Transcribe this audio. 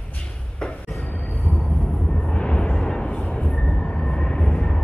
(no speech)